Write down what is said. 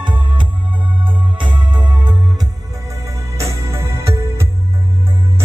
(no speech)